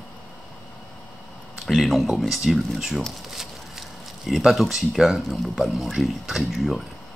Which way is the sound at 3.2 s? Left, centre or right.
Centre.